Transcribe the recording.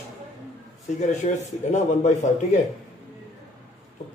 सी का रेशियो है ना 1/5, ठीक है। तो।